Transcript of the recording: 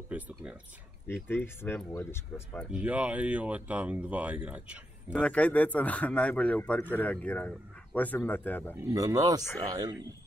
500 klinaca. I ti ih sve vodiš kroz park? Ja i ova tam dva igrača. Na kaj deca najbolje u parku reagiraju? Osim na tebe. Na nas, a.